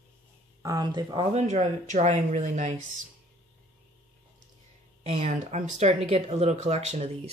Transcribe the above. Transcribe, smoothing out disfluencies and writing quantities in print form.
They've all been drying really nice. And I'm starting to get a little collection of these.